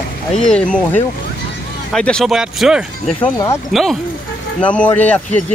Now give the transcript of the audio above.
Aí ele morreu. Aí deixou o boiado pro senhor? Deixou nada. Não? Namorei a filha.